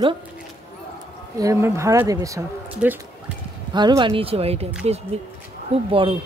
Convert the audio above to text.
এর ভাড়া দেবে সব। বেশ ভালো বানিয়েছে বাড়িটা, বেশ খুব বড়।